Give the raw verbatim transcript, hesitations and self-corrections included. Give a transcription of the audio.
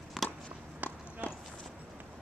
No.